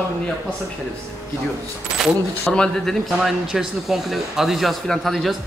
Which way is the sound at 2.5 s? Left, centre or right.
Centre.